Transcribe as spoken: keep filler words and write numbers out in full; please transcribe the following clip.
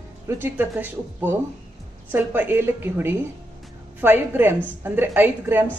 ರುಚಿಗೆ ತಕ್ಕಷ್ಟು ಉಪ್ಪು, ಸ್ವಲ್ಪ ಏಲಕ್ಕಿ ಹುಡಿ, ಫೈವ್ ಗ್ರಾಮ್ಸ್ ಅಂದರೆ ಐದು ಗ್ರಾಮ್ಸ್.